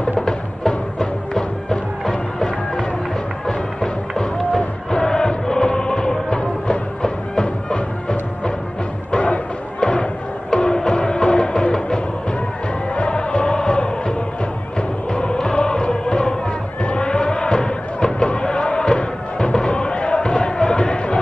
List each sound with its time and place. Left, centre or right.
0.2 s music: centre
4.2 s music: centre; by 9.4 s left
9.8 s thump: left
10.5 s music: centre
15.1 s music: left
16.8 s a sound: left
18.0 s music: left